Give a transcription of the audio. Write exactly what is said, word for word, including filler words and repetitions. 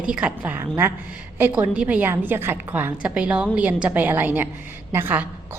ที่ขัดขวางนะไอ้คนที่พยายามที่จะขัดขวางจะไปร้องเรียนจะไปอะไรเนี่ยนะคะ